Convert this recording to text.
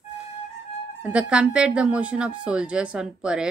The compare the motion of soldiers on parade.